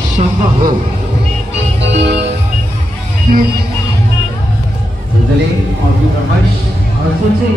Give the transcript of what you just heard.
सम्भव हो। अर्को चाहिँ।